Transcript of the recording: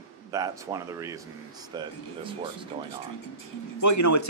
That's one of the reasons that this work's going on. Well, you know, it's